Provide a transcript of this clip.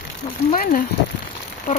В мене.